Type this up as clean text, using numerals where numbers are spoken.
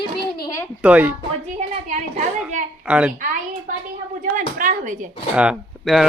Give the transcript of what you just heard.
ભીહની હે. તોય. ફોજી હે ને ત્યાંની ધાવે જાય. આ ઈ પાડી હાબુ જવે ને પ્રાહવે જાય. હા.